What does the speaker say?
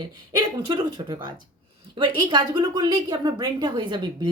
এরকম ছোটো ছোটো কাজ। এবার এই কাজগুলো করলেই কি আপনার ব্রেনটা হয়ে যাবে।